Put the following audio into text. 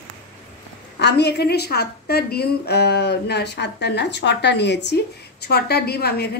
আমি এখানে 7টা ডিম, না 7টা না 6টা নিয়েছি। 6টা ডিম আমি এখানে।